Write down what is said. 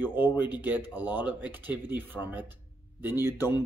You already get a lot of activity from it, then you don't